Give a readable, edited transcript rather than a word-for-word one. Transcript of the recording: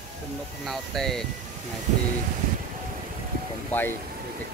ទំនប់ខ្នោតទេថ្ងៃទី8។